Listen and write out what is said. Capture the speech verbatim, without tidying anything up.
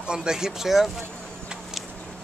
On the hip, sir.